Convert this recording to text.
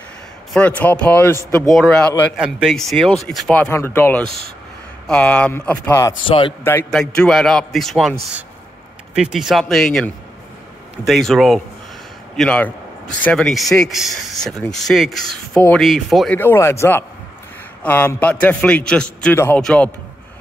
For a top hose, the water outlet and these seals, it's $500 of parts. So they do add up. This one's 50 something, and these are all, you know, 76, 76, 40, 40. It all adds up. But definitely just do the whole job.